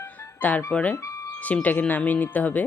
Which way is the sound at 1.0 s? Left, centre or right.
Left.